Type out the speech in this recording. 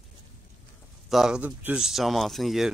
Dağıdıb düz cəmaatın yerinə.